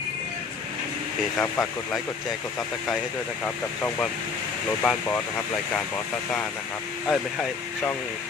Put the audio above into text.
โอเคครับ ฝากกดไลค์ กดแชร์ กด subscribe ให้ด้วยนะครับ กับช่องบ้านรถบ้านบอสนะครับ รายการบอสซ่าซ่านะครับ เอ้ยไม่ใช่ช่อง